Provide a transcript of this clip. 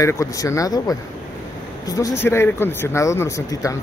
Aire acondicionado, bueno, pues no sé si era aire acondicionado, no lo sentí tan